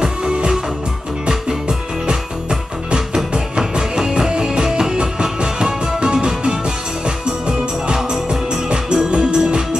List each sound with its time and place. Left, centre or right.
0.0 s music: right
3.5 s music: right